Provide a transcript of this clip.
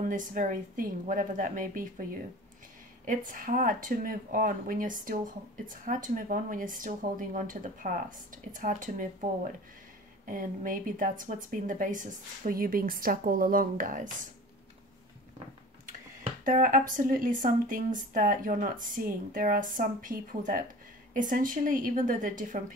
This very thing, whatever that may be for you. It's hard to move on when you're still holding on to the past. It's hard to move forward. And maybe that's what's been the basis for you being stuck all along, guys. There are absolutely some things that you're not seeing. There are some people that essentially, even though they're different